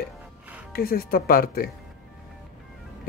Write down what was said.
¿Qué es esta parte?